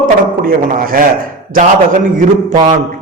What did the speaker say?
துன்பப்படக்கூடியவனாக ஜாதகன் இருப்பான்.